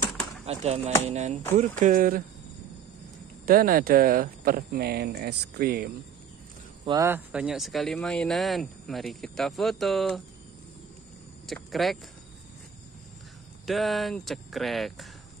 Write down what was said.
Ada mainan burger. Dan ada permen es krim. Wah, banyak sekali mainan. Mari kita foto. Cekrek dan cekrek.